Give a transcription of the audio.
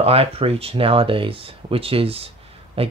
I preach nowadays, which is